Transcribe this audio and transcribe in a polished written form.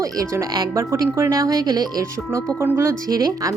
এর জন্য একবার কোটিং করে নেওয়া হয়ে গেলে এর শুকনো উপকরণগুলো ঝেড়ে আমি